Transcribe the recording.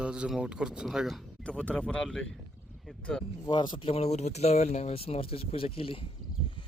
Zoom out करतो आहे का. इथं पत्र आपण आलोय. इथं वार सुटल्यामुळे उदबत्ती लावायला नाही, वेळेस मारुतीची पूजा केली.